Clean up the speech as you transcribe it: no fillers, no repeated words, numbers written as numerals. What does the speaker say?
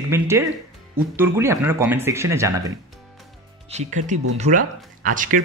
সেগমেন্টের উত্তরগুলি আপনারা কমেন্ট সেকশনে জানাবেন। শিক্ষার্থী বন্ধুরা, আজকের